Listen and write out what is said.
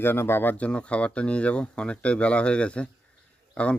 কারণে বাবার জন্য খাবারটা নিয়ে যাব, অনেকটাই বেলা হয়ে গেছে এখন।